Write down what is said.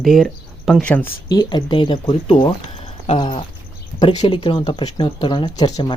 Their functions ಈ ಅಧ್ಯಾಯದ ಕುರಿತು ಪರೀಕ್ಷೆಯಲ್ಲಿ ಕೇಳುವಂಥ ಪ್ರಶ್ನೋತ್ತರಗಳನ್ನ ಚರ್ಚೆ.